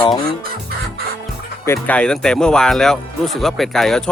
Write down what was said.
ของ เป็ดไก่ตั้งแต่เมื่อวานแล้วรู้สึกว่าเป็ดไก่ก็ชอบ